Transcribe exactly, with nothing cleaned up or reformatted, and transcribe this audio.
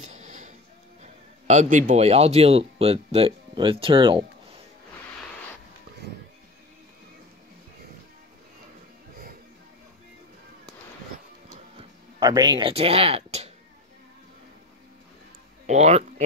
Ugly boy, I'll deal with the with Turtle. Are being attacked. What?